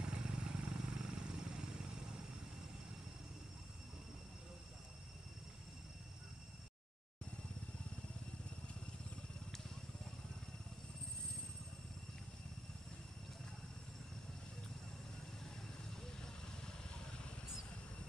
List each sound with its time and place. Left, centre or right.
0.0 s vehicle: right